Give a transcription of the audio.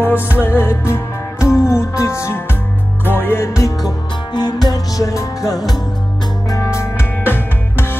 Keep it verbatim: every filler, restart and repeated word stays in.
Slepi putnici koje niko i ne čeka.